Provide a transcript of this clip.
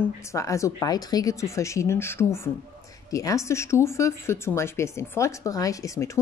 Zwar also Beiträge zu verschiedenen Stufen. Die erste Stufe für zum Beispiel jetzt den Forex-Bereich ist mit